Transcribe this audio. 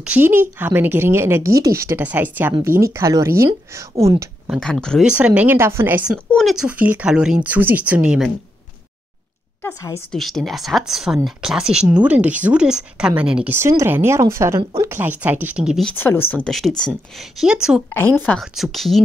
Zucchini haben eine geringe Energiedichte, das heißt, sie haben wenig Kalorien und man kann größere Mengen davon essen, ohne zu viel Kalorien zu sich zu nehmen. Das heißt, durch den Ersatz von klassischen Nudeln durch Zoodles kann man eine gesündere Ernährung fördern und gleichzeitig den Gewichtsverlust unterstützen. Hierzu einfach Zucchini.